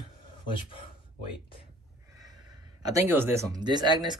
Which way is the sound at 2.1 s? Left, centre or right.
Centre.